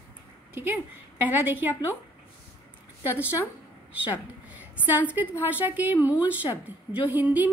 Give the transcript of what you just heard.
ठीक है, पहला देखिए आप लोग, तत्सम शब्द। संस्कृत भाषा के मूल शब्द जो हिंदी।